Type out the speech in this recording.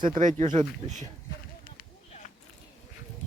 Це третій вже.